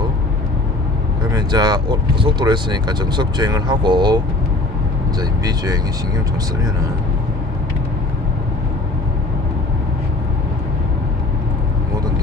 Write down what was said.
그러면 이제 고속도로 했으니까 정속주행을 하고 이제 인비주행에 신경 좀 쓰면은 모든 게.